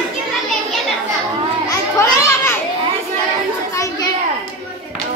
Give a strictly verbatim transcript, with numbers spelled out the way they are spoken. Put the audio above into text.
थोड़ा।